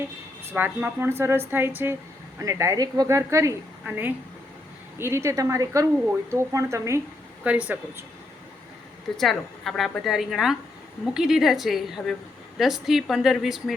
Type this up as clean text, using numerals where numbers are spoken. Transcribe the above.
સ્વાદમાં પણ સરસ થાય છે અને ડાયરેક્ટ વઘાર કરી અને એ રીતે તમારે કરવું હોય તો પણ તમે કરી શકો છો. તો ચાલો, આપણા બધા રીંગણા મૂકી દીધા છે. હવે 10થી 15-20 મિનિટ.